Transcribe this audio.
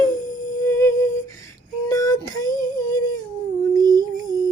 నా ధైర్యము నీవే.